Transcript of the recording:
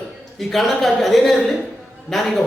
ಈ ಕಾರಣಕ್ಕಾಗಿ ಅದೇನೇ ಇರಲಿ, ನಾನೀಗ.